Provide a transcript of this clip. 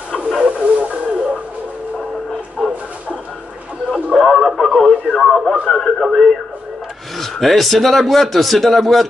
On n'a pas encore été dans la boîte, hein, cette année. Eh, c'est dans la boîte, c'est dans la boîte.